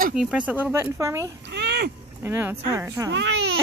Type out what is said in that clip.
Can you press that little button for me? I know, it's hard, huh?